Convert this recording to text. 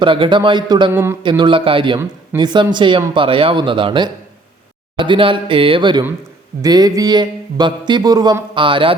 പ്രകടമായി തുടങ്ങും എന്നുള്ള കാര്യം നിസ്സംശയം പറയാവുന്നതാണ്. അതിനാൽ ഏവരും ദേവിയെ ഭക്തിപൂർവം.